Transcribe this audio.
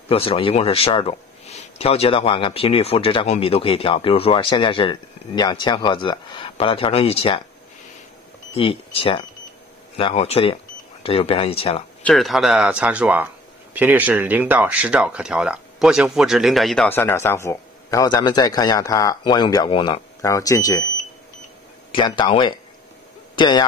又4种，一共是12种。调节的话，看频率、幅值、占空比都可以调。比如说现在是2000赫兹，把它调成1000，1000，然后确定，这就变成1000了。这是它的参数啊，频率是0到10兆可调的，波形幅值0.1到3.3伏。然后咱们再看一下它万用表功能，然后进去点档位，电压。